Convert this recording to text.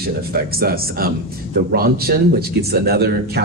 Affects us. The Ronchen, which gets another